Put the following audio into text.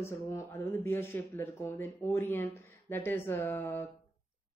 சொல்லுவோம், அது வந்து பியர் ஷேப்பில் இருக்கும். Then Orion, that is.